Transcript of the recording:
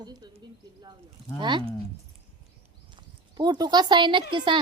हा? फोटो कसा आहे नक्की सांग.